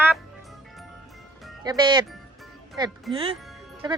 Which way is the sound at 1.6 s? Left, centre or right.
Centre.